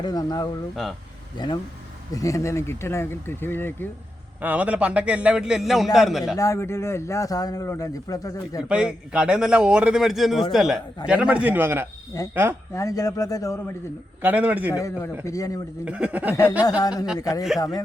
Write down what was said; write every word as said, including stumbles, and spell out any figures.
നന്നാവുള്ളൂ. ആ. ജനം പിന്നെ എന്തെങ്കിലും കിട്ടണമെങ്കിൽ കൃഷിയിലേക്ക്. ആ, മാത്രല്ല പണ്ടൊക്കെ എല്ലാ വീട്ടിലും എല്ലാം ഉണ്ടായിരുന്നല്ലോ. എല്ലാ വീട്ടിലും എല്ലാ സാധനങ്ങളും ഉണ്ടായിരുന്നു. ഇപ്പോഴത്തെ ഇപ്പൊ ഈ കടയിൽ നിന്നെല്ലാം ഓർഡർ ചെയ്ത് മേടിച്ചു തിന്നുന്ന സിസ്റ്റം അല്ലേ? ചേട്ടൻ മേടിച്ചു തിന്നു അങ്ങനെ? ഏ? ആ? ഞാനും ചിലപ്പോഴൊക്കെ ചോറ് മേടിച്ചു തിന്നും. കടയിൽ നിന്ന് മേടിച്ചു തിന്നും. കടയിൽ നിന്ന് മേടിക്കും, ബിരിയാണി മേടിച്ചു തിന്നും, എല്ലാ സാധനവും തിന്നും. കടയിൽ സമയം.